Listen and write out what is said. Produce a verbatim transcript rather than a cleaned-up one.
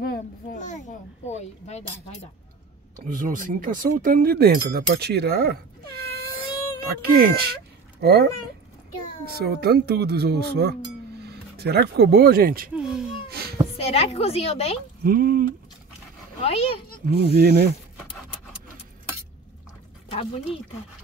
Vamos, vamos, vamos. Oi, vai dar, vai dar. Os ossinhos tá soltando de dentro, dá pra tirar. Tá quente. Ó, soltando tudo os ossos, ó. Será que ficou boa, gente? Será que cozinhou bem? Hum. Olha. Vamos ver, né? Tá bonita.